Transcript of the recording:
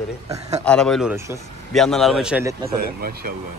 Arabayla uğraşıyoruz. Bir yandan araba içi halletme tabii. Maşallah.